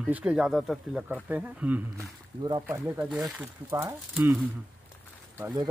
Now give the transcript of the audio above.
इसके ज़्यादातर तिलक करते हैं। योरा पहले का जो है सूख चुका है। पहले।